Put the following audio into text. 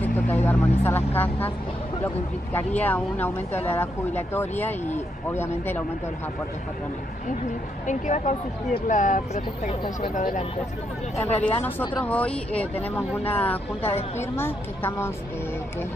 Que ha ido a armonizar las cajas, lo que implicaría un aumento de la edad jubilatoria y obviamente el aumento de los aportes patronales. ¿En qué va a consistir la protesta que están llevando adelante? En realidad nosotros hoy tenemos una junta de firmas que es